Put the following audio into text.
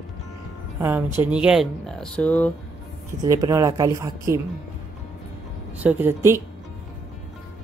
Ha, macam ni kan. So kita boleh penuh lah Khalif Hakim. So kita tick.